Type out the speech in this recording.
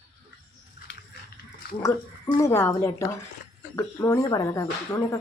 ഇന്ന് രാവിലെ കേട്ടോ, ഗുഡ് മോർണിംഗ് പറയുന്നത്. ഗുഡ് മോർണിംഗ് ഒക്കെ.